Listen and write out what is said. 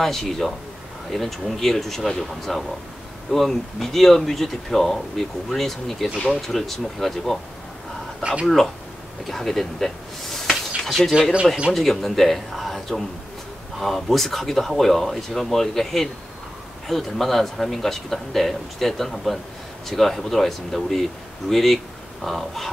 시기죠. 이런 좋은 기회를 주셔가지고 감사하고, 이건 미디어 뮤즈 대표 우리 고블린 손님께서도 저를 지목해가지고 더블로 이렇게 하게 됐는데, 사실 제가 이런 걸 해본 적이 없는데 좀 머쓱하기도 하고요. 제가 뭐 이거 해도 될 만한 사람인가 싶기도 한데, 어찌됐든 한번 제가 해보도록 하겠습니다. 우리 루게릭.